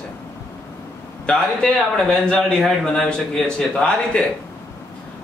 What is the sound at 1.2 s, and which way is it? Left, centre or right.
A man's voice, centre.